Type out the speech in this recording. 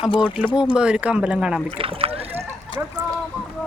ബോട്ടിൽ പോകുമ്പോൾ അവർക്ക് അമ്പലം കാണാൻ പറ്റും.